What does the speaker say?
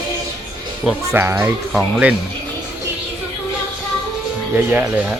พวกสายของเล่น เยอะแยะเลยฮะ